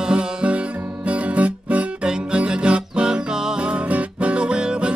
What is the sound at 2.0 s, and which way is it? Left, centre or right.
Music, right.